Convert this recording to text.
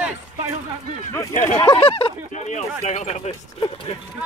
Stay on that list. Danielle, stay on that list.